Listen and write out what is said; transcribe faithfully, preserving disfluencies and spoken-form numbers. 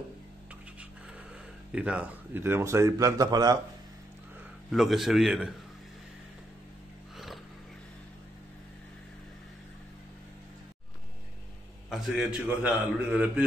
Y nada, y tenemos ahí plantas para lo que se viene. Así que chicos, nada, lo único que les pido